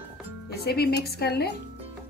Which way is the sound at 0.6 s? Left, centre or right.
Left.